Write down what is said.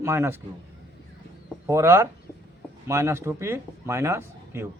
Minus Q, 4r minus 2p minus Q।